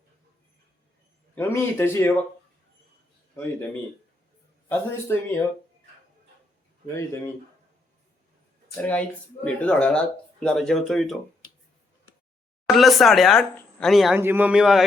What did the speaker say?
हो, मी तशी आहे बघ. हो, इथं मी कसं दिसतोय मी? हो हो, इथं मी. तर काहीच भेटू थोड्या वेळात, जरा जेवतो येतो. वाजलं 8:30 आणि आमची मम्मी बघा.